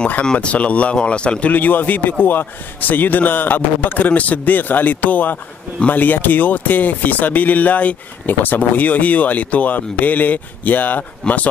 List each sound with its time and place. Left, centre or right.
0.2 s a man's voice: left
1.5 s speech: left